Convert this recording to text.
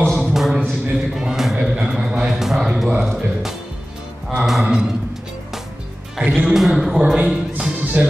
Most important and significant one I've ever done in my life, and probably will ever do. I do remember Courtney, 6 or 7